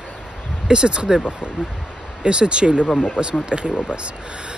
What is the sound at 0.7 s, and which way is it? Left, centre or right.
Speech, right.